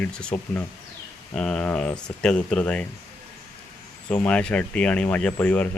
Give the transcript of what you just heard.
स्वप्न सत्यात उतरत आहे. सो माझ्यासाठी आणि माझ्या परिवारासाठी.